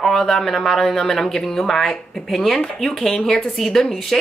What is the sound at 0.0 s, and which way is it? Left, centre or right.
A woman's voice, centre.